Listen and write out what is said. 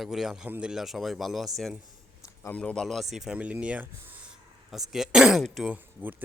করি আলহামদুলিল্লাহ সবাই ভালো আছেন, আমরাও ভালো আছি ফ্যামিলি নিয়ে। আজকে একটু ঘুরতে।